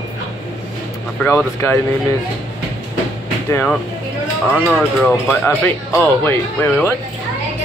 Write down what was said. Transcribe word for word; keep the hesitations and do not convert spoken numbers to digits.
I forgot what this guy's name is. Damn, I don't know the girl, but I think. Oh wait, wait, wait, what?